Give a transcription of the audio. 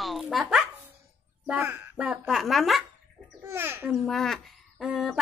Bapak? Bapak, mama? Mama.